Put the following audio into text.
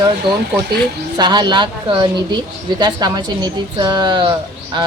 2 कोटी 6 लाख निधी विकास कामाचे निधीचं.